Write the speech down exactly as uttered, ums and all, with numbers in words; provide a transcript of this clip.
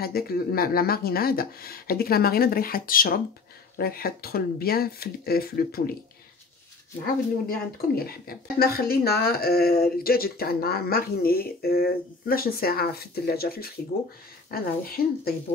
هذاك la marinade، هذيك la marinade رايحة تشرب، رايحة تدخل bien في في le poulet. نعاود نولي عندكم يا الحباب. ما خلينا آه، الدجاج تاعنا mariné اثناش ساعة في الثلاجة في الفريغو، أنا رايحين نطيبو.